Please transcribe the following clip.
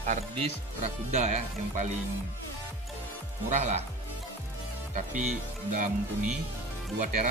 Harddisk Barracuda ya, yang paling murah lah, tapi udah mumpuni 2 tera.